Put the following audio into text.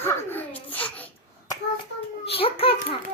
Şaka.